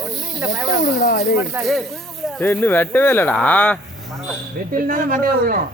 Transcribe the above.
ஏய், இன்னும் வெட்டவே இல்லடா. வெட்டில்னாலும் மண்டையில விழும்.